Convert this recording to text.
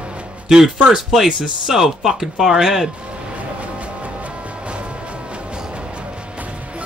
Dude, first place is so fucking far ahead.